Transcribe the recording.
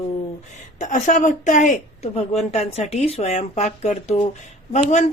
तर असा भक्त आहे तो भगवंतांसाठी स्वयंपाक करतो. भगवंत.